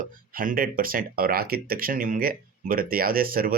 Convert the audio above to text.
100% ಅವ್ರು ಹಾಕಿದ ತಕ್ಷಣ ನಿಮಗೆ ಬರುತ್ತೆ. ಯಾವುದೇ ಸರ್ವರ್.